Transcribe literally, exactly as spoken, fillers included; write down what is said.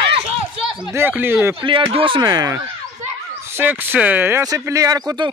देख लिए प्लेयर जोश में। सिक्स, ऐसे प्लेयर को तो।